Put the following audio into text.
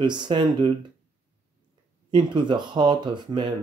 Ascended into the heart of man.